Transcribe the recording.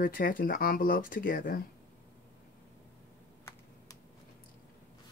Attaching the envelopes together.